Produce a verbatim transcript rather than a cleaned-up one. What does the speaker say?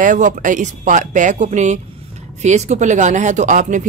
है वो इस पैक को अपने फेस के ऊपर लगाना है तो आपने फिर।